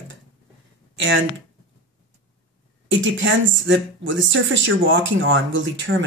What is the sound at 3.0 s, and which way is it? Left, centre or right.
Speech, right.